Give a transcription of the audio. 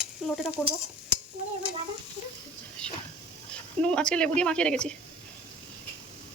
লোটেটা করবো। আজকে লেবু দিয়ে মাখিয়ে রেখেছি।